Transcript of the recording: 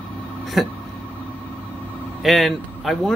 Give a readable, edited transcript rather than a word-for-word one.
And I